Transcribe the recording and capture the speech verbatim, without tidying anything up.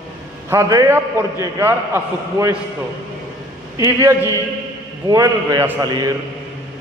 Jadea por llegar a su puesto y de allí vuelve a salir.